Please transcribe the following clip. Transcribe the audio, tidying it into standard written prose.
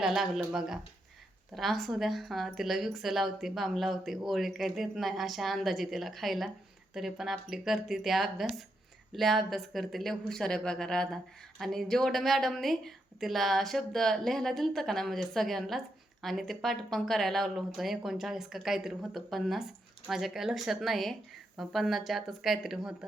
लागलं बघा. तर असू द्या, तिला विक्स लावते, बाम लावते, ओळी काही देत नाही अशा अंदाजे तिला खायला, तरी पण आपली करते ते अभ्यास, लय अभ्यास करते, लय हुशार आहे बघा राधा. आणि जेवढं मॅडमनी तिला शब्द लिहायला दिलं होतं का ना, म्हणजे सगळ्यांनाच, आणि ते पाठ पण करायला लावलं होतं. 39 का काहीतरी होतं, 50, माझ्या काय लक्षात नाही आहे, पण 50च्या आतच काहीतरी होतं.